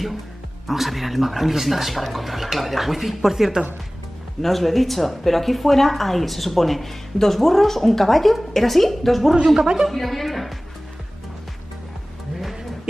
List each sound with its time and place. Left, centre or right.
0.7 s a woman's voice: centre
4.4 s a woman's voice: centre
9.6 s a woman's voice: right
9.8 s a woman's voice: centre